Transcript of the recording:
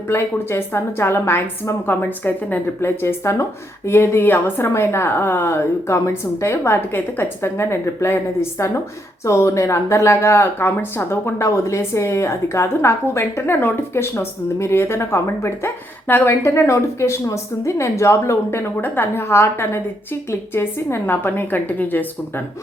Reply కూడా చేస్తాను. చాలా మ్యాక్సిమం కామెంట్స్కి అయితే నేను రిప్లై చేస్తాను. ఏది అవసరమైన కామెంట్స్ ఉంటాయో వాటికైతే ఖచ్చితంగా నేను రిప్లై అనేది ఇస్తాను. సో నేను అందరిలాగా కామెంట్స్ చదవకుండా వదిలేసే అది కాదు. నాకు వెంటనే నోటిఫికేషన్ వస్తుంది. మీరు ఏదైనా కామెంట్ పెడితే నాకు వెంటనే నోటిఫికేషన్ వస్తుంది. నేను జాబ్లో ఉంటేనే కూడా దాన్ని హార్ట్ అనేది ఇచ్చి క్లిక్ చేసి నేను నా పని కంటిన్యూ చేసుకుంటాను.